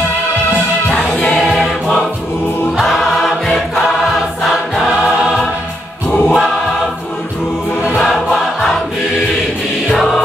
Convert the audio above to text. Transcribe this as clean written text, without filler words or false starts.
Naye mwovu amekazana kuwavuruga waaminio.